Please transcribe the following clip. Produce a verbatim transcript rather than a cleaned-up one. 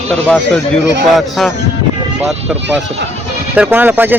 तर बासष्ट झिरो पाच हा. बहात्तर पासष्ट. तर कोणाला पाहिजे?